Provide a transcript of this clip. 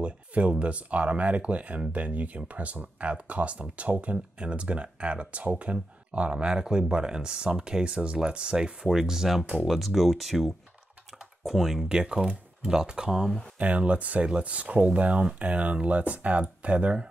Fill this automatically, and then you can press on add custom token, and it's gonna add a token automatically. But in some cases, let's say for example, let's go to coingecko.com and let's scroll down and let's add Tether.